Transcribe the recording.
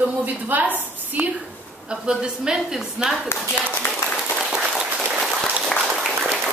Тому від вас всіх аплодисменти в знак вдячності.